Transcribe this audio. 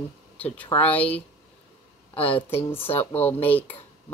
To try things that will make